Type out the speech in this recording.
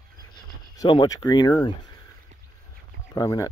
So much greener and probably not